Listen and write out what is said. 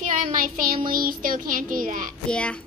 You're in my family, you still can't do that. Yeah.